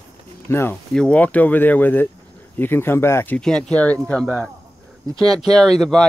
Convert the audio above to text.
No, you walked over there with it. You can come back. You can't carry it and come back. You can't carry the bike.